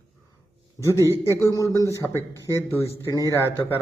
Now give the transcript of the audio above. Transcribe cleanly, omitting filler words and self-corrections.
যদি একই মূলবিন্দু সাপেক্ষে দুই শ্রেণীর আয়তকার।